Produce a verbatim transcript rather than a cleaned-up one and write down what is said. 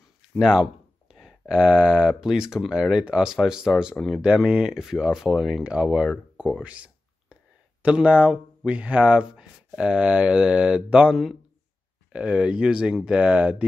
Now, uh, please come uh, rate us five stars on Udemy if you are following our course. Till now, we have uh, done uh, using the.